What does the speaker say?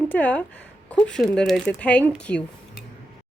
খুব সুন্দর হয়েছে, thank you.